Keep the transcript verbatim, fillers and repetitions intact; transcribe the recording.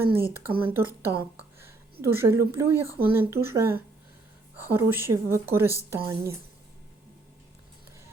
Нитками Дортак. Дуже люблю їх, вони дуже хороші в використанні.